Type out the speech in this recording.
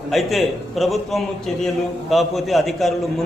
అయితే ప్రభుత్వం చర్యలు కాకపోతే అధికారులు.